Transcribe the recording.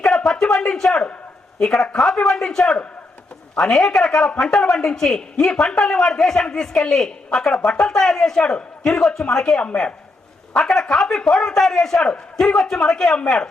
ఇక్కడ పత్తి పండించాడు, ఇక్కడ కాఫీ పండించాడు, అనేక రకాల పంటలు పండించి ఈ పంటల్ని వాడి దేశానికి తీసుకెళ్లి అక్కడ బట్టలు తయారు చేశాడు, తిరిగి వచ్చి మనకే అమ్మాడు. అక్కడ కాఫీ పౌడర్ తయారు చేశాడు, తిరిగి వచ్చి మనకే అమ్మాడు.